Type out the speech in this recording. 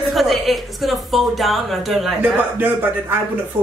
Because it's gonna fold down and I don't like that. No, but then I wouldn't fold.